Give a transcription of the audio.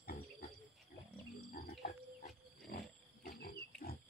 (no speech)